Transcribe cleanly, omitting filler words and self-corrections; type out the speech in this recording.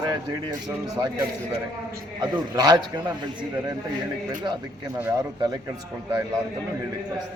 JDS ಅವರು ಸಹಕರಿಸಿದ್ದಾರೆ, ಅದು ರಾಜಕಾರಣ ಬೆಳೆಸಿದ್ದಾರೆ ಅಂತ ಹೇಳಿಕ್ ಬಯಸ. ಅದಕ್ಕೆ ನಾವು ಯಾರೂ ತಲೆ ಕೆಡಿಸ್ಕೊಳ್ತಾ ಇಲ್ಲ ಅಂತಲೂ ಹೇಳಿಕ್ ಬಯಸ್ತೀನಿ.